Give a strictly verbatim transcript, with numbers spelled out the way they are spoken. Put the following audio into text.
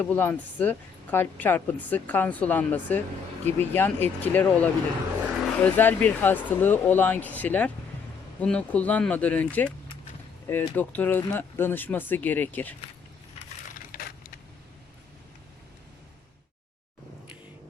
Bulantısı, kalp çarpıntısı, kan sulanması gibi yan etkileri olabilir. Özel bir hastalığı olan kişiler bunu kullanmadan önce e, doktoruna danışması gerekir.